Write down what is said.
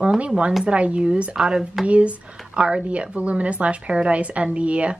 Only ones that I use out of these are the Voluminous Lash Paradise and the